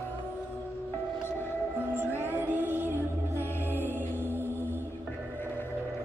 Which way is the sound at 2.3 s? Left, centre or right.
Right.